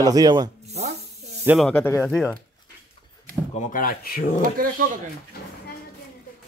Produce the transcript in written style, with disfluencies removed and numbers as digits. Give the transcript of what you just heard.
La silla, güey. ¿Ah? Ya lo sacaste aquella silla. Como caracho. ¿Vos querés coca, qué?